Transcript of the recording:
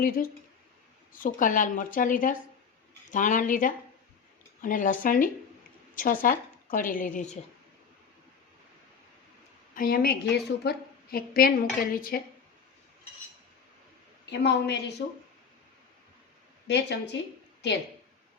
લીધું, સૂકા લાલ મરચાં લીધા, ધાણા લીધા અને લસણની 6-7 કળી લીધી છે. અહીંયા મેં ગેસ ઉપર એક પેન મૂકેલી છે, એમાં ઉમેરીશું 2 ચમચી તેલ.